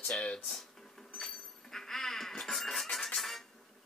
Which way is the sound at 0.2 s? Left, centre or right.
Left.